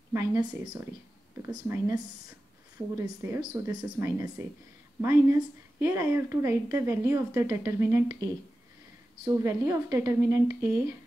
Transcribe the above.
Minus a, sorry, because minus 4 is there, so this is minus a. Minus, here I have to write the value of the determinant A. So value of determinant A